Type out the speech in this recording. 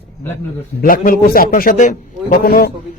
Blackmail করছে আপনার সাথে কখনো?